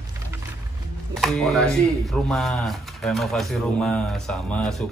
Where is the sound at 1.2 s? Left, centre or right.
Centre.